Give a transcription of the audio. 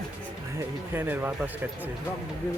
এই ফ্যানের বাতাস খাচ্ছে।